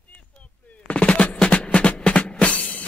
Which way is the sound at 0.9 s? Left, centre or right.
Left.